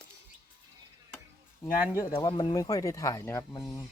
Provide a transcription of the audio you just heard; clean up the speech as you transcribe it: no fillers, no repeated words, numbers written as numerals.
งานเยอะแต่ว่ามันไม่ค่อยได้ถ่ายนะครับ มัน